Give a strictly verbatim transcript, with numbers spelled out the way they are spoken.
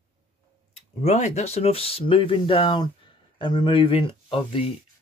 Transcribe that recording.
Right, that's enough smoothing down and removing of the